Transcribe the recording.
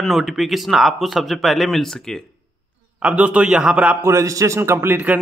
Notification आपको सबसे पहले मिल सके। अब दोस्तों यहाँ पर आपको रजिस्ट्रेशन कंप्लीट करने।